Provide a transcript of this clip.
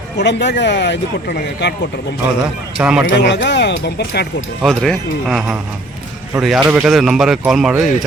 ಕೊಡಂಬ್ಯಾಗ ಇದು ಕೊಟ್ಟರು ನಂಗೆ, ಕಾಟ್ ಕೊಟ್ಟರು ಬಂಪರ್. ಹೌದಾ? ಚೆನ್ನಾಗಿ ಮಾಡ್ತಾನೆ. ಒಳಗ ಬಂಪರ್ ಕಾಟ್ ಕೊಟ್ಟರು. ಹೌದ್ರಿ? ಹಾಂ ಹಾಂ ಹಾಂ ನೋಡಿ, ಯಾರು ಬೇಕಾದ್ರೆ ನಂಬರ್ ಕಾಲ್ ಮಾಡಿ.